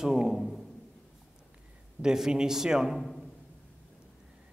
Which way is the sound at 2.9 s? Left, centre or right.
Centre.